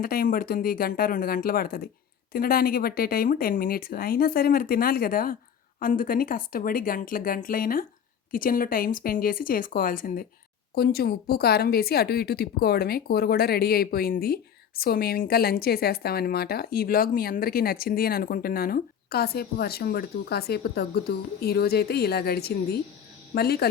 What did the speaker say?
ఎంత టైం పడుతుంది? గంట, 2 గంటలు పడుతుంది. తినడానికి పట్టే టైము 10 మినిట్స్. అయినా సరే మరి తినాలి కదా! అందుకని కష్టపడి గంటల గంటలైనా కిచెన్లో టైం స్పెండ్ చేసి చేసుకోవాల్సిందే. కొంచెం ఉప్పు, కారం వేసి అటు ఇటు తిప్పుకోవడమే. కూర కూడా రెడీ అయిపోయింది. సో మేము ఇంకా లంచ్ చేసేస్తామన్నమాట. ఈ వ్లాగ్ మీ అందరికీ నచ్చింది అని అనుకుంటున్నాను. కాసేపు వర్షం పడుతూ, కాసేపు తగ్గుతూ ఈ రోజైతే ఇలా గడిచింది. మళ్ళీ.